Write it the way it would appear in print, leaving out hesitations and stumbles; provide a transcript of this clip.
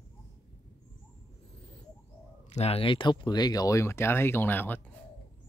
Là gáy thúc rồi gáy gọi mà chả thấy con nào hết.